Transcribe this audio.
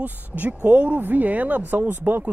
De couro Viena, são os bancos.